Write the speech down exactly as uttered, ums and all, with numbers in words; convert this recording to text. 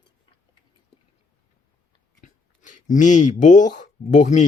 Мій Бог, Бог мій.